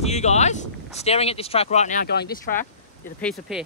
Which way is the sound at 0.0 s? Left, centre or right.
Centre.